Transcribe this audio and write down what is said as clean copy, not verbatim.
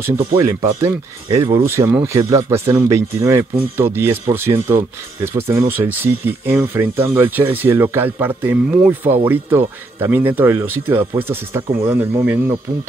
Por el empate. El Borussia Mönchengladbach está en un 29.10%. Después tenemos el City enfrentando al Chelsea, el local parte muy favorito. También dentro de los sitios de apuestas se está acomodando el momio en 1.